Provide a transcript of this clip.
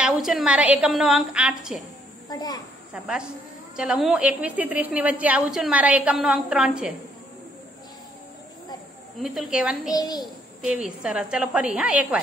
આવું છું ને મારા એકમનો અંક 8 છે. 18. શાબાશ. ચલો, હું 21થી 30ની વચ્ચે આવું છું ને મારા એકમનો અંક 3 છે. મિતુલ, કહેવાનું નહીં. 23. 23, સરસ. ચલો ફરી, હા, એકવાર.